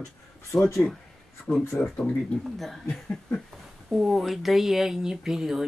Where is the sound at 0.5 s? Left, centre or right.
Centre.